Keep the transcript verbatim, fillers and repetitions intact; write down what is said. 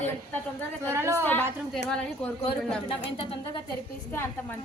ఎంత తొందరగా త్వరలో బాత్రూమ్ తెరవాలని కోరుకుంటున్నాం. కోరుకుంటున్నాం. ఎంత తొందరగా తెరిపిస్తే అంత మంచిది.